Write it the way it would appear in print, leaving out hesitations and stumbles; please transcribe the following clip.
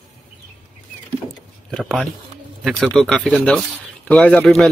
जरा पानी देख सकते हो काफ़ी गंदा हो। तो गाइस अभी मैं।